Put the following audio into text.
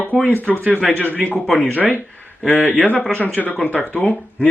Instrukcję znajdziesz w linku poniżej. Ja zapraszam Cię do kontaktu. Nie